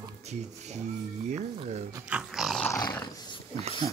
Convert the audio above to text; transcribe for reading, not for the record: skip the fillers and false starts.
Yeah.